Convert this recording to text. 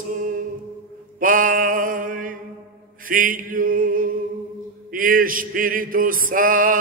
Pai, Filho e Espírito Santo.